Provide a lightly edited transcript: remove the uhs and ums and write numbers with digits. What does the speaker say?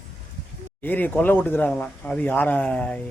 ஏரியை கொல்லை விட்டுக்கிறாங்களாம். அது யாரை?